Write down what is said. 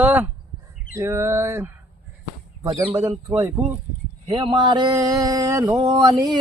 તે ભજન ભજન થોડું શીખું. હે મારે નોની.